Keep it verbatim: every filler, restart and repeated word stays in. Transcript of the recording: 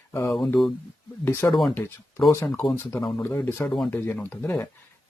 ಒಂದು disadvantage, pros and cones ಅಂತ ನಾವು ನೋಡಿದಾಗ ಡಿಸ್ಅಡ್ವಾಂಟೇಜ್ ಏನು ಅಂತಂದ್ರೆ.